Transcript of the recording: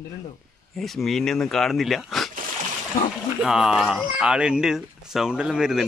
Guys, മീനൊന്നും കാണുന്നില്ല. ആ ആളുണ്ട്, സൗണ്ടെല്ലാം വരുന്നുണ്ട്.